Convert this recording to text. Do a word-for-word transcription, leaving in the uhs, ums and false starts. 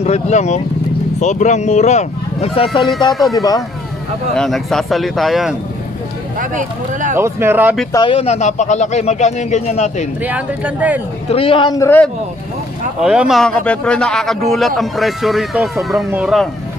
Lang oh. Sobrang mura. Nagsasalita to, di ba? Apo. Ayan, nagsasalita yan. Rabbit, mura lang. Tapos may rabbit tayo na napakalaki. Magkano yung ganyan natin? three hundred lang din. three hundred! Oh. Ayan mga kapet friend, nakakagulat ang presyo rito. Sobrang mura.